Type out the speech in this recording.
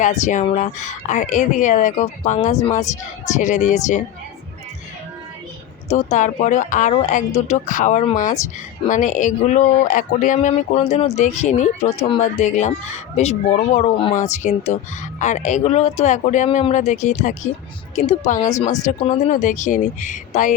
আছি আমরা। আর এদিকে দেখো পাঙাশ মাছ ছেড়ে দিয়েছে। তো তারপরে আরও এক দুটো খাওয়ার মাছ, মানে এগুলো অ্যাকোয়ারিয়ামে আমি কোনোদিনও দেখিনি, প্রথমবার দেখলাম। বেশ বড় বড় মাছ কিন্তু। আর এগুলো তো অ্যাকোয়ারিয়ামে আমরা দেখেই থাকি, কিন্তু পাঙাশ মাছটা কোনোদিনও দেখিনি, তাই।